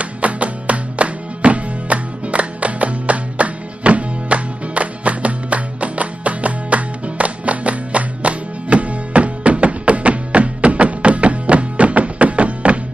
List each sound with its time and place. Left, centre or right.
0.0 s music: right